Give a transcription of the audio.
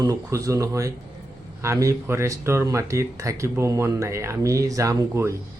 নোখোজো নহয়। আমি ফৰেষ্টৰ মাটিত থাকিব মন নাই, আমি যামগৈ।